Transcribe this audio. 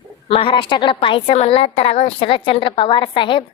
महाराष्ट्राकडे पाहायचं म्हणलं तर अगोदर शरदचंद्र पवार साहेब.